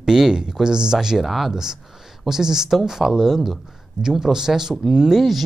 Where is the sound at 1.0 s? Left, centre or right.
Centre.